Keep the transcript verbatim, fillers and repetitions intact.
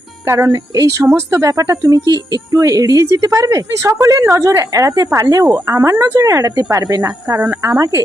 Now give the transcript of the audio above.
কারণ এই সমস্ত ব্যাপারটা তুমি কি একটু এড়িয়ে যেতে পারবে? তুমি সকলের নজর এড়াতে পারলেও আমার নজরে এড়াতে পারবে না, কারণ আমাকে।